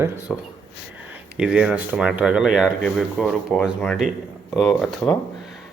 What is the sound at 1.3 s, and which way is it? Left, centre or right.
A man's voice, centre.